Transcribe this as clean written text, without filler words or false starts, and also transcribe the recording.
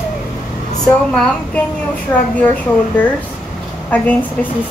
So, ma'am, can you shrug your shoulders against resistance?